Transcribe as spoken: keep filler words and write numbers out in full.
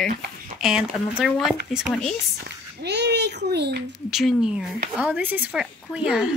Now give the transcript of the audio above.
And another one. This one is Baby Queen. Junior. Oh, this is for Kuya.